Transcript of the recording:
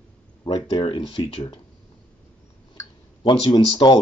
right there in featured. Once you install